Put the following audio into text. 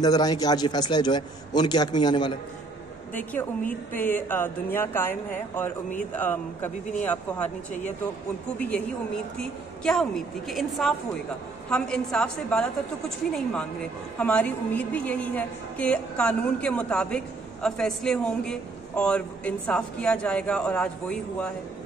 नजर आए कि आज ये फैसला जो है उनके हक में ही आने वाला है? देखिए, उम्मीद पे दुनिया कायम है और उम्मीद कभी भी नहीं आपको हारनी चाहिए। तो उनको भी यही उम्मीद थी। क्या उम्मीद थी? कि इंसाफ होएगा। हम इंसाफ से बालातर तो कुछ भी नहीं मांग रहे। हमारी उम्मीद भी यही है कि कानून के मुताबिक फैसले होंगे और इंसाफ किया जाएगा और आज वही हुआ है।